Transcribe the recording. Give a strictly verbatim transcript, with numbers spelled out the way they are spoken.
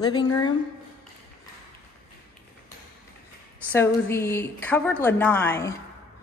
Living room. So the covered lanai.